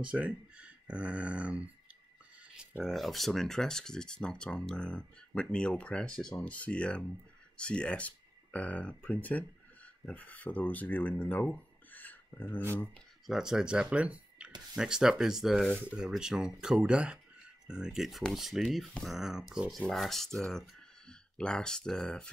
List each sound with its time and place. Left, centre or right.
0.1 s speech: centre
2.5 s a sound: centre
2.8 s speech: centre; by 12.6 s left
13.3 s speech: centre